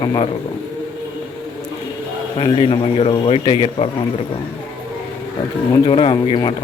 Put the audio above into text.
மாதிரி இருக்கும். ஃபைனலி நம்ம இங்கே ஒரு ஒயிட் டைகர் பார்க்க வந்திருக்கோம். அது மூஞ்சி கூட காமிக்க மாட்டோம்.